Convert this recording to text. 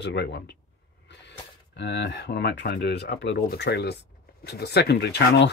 Are great ones. What I might try and do is upload all the trailers to the secondary channel.